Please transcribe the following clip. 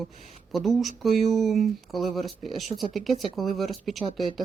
подушкою. Що це таке? Це коли ви розпечатуєте.